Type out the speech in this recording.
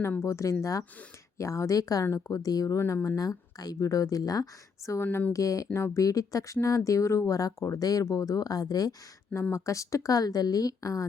ನಂಬೋದ್ರಿಂದ ಯಾವುದೇ ಕಾರಣಕ್ಕೂ ದೇವರು ನಮ್ಮನ್ನು ಕೈ ಬಿಡೋದಿಲ್ಲ. ಸೊ ನಮಗೆ ನಾವು ಬೇಡಿದ ತಕ್ಷಣ ದೇವರು ವರ ಕೊಡದೇ ಇರ್ಬೋದು, ಆದರೆ ನಮ್ಮ ಕಷ್ಟ ಕಾಲದಲ್ಲಿ.